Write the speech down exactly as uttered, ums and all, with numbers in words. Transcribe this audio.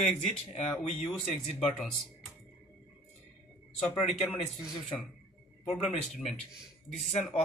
Exit, uh, we use exit buttons. Software requirement specification, problem statement. This is an.